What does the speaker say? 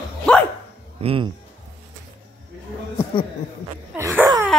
Vai!